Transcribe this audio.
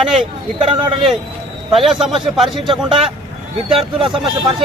కానీ ఇక్కడ ఉన్నటువంటి ప్రజా సమస్యలు పరిశీలించకుండా, విద్యార్థుల సమస్యలు.